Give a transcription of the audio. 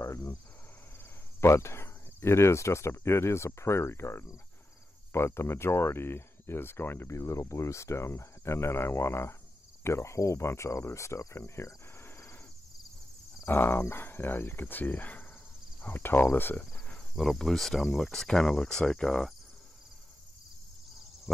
Garden, but it is a prairie garden, but the majority is going to be little bluestem, and then I want to get a whole bunch of other stuff in here. Yeah, you could see how tall this is. Little bluestem looks, kind of looks like a